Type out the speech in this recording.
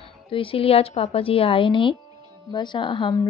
तो इसीलिए आज पापा जी आए नहीं, बस हम।